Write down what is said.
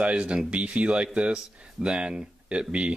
And beefy like this than it be